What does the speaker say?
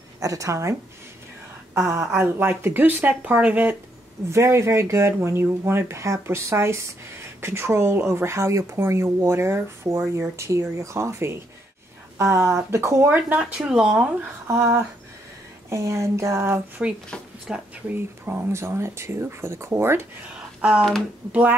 at a time. I like the gooseneck part of it. Very, very good when you want to have precise control over how you're pouring your water for your tea or your coffee. The cord, not too long, and it's got three prongs on it too for the cord. Black.